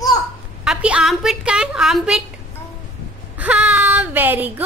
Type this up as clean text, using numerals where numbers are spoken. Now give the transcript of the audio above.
आपकी आर्मपिट कहाँ है? आर्मपिट, हाँ, वेरी गुड।